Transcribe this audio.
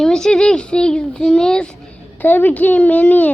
Kimi seçeceksiniz? Tabii ki beni.